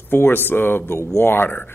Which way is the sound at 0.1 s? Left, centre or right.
Left.